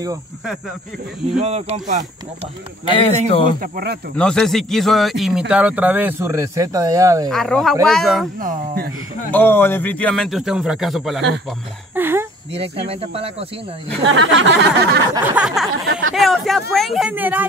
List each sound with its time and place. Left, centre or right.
1.4 s speech: right
2.9 s a man's voice: left
3.6 s speech: right
4.2 s a man's voice: centre
7.2 s a man's voice: centre
8.4 s speech: right
9.3 s a man's voice: centre
12.8 s speech: right
14.0 s a sound: right
15.3 s a man's voice: centre